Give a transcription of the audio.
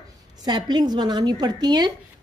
Saplings बनानी पड़ती हैं।